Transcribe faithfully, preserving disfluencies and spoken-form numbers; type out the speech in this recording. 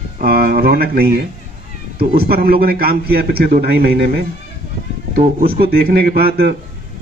रौनक नहीं है। तो उस पर हम लोगों ने काम किया पिछले दो ढाई महीने में। तो उसको देखने के बाद।